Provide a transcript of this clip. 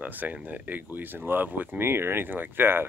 Not saying that Igwee's in love with me or anything like that.